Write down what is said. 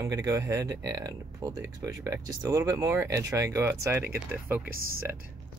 I'm going to go ahead and pull the exposure back just a little bit more and try and go outside and get the focus set.